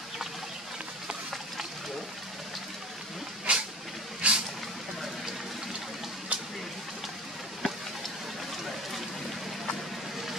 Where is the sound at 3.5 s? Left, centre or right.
Right.